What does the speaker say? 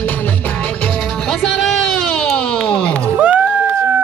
Pasaro!